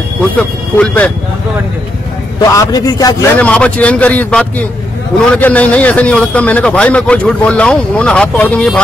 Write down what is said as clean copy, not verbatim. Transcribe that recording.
उस पे फूल पे। तो आपने फिर क्या किया? मैंने वहाँ पर चेन करी इस बात की। उन्होंने कहा नहीं नहीं ऐसे नहीं हो सकता। मैंने कहा भाई मैं कोई झूठ बोल रहा हूँ। उन्होंने हाथ पकड़ के मुझे।